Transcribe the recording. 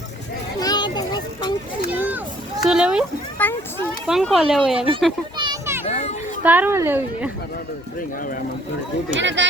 મારે તો બસ પંખી. શું લેવું છે? પંખી. પંખો લેવો એને. તારું લેવું છે?